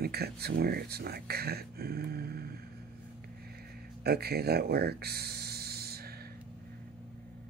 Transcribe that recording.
Cut somewhere it's not cutting. Okay, that works.